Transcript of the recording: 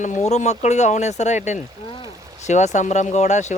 ಮೂರು ಮಕ್ಕಳಿಗೂ ಅವನ ಹೆಸರ ಇಟ್ಟೇನಿ, ಶಿವ ಸಂಭ್ರಮ್ ಗೌಡ, ಶಿವ.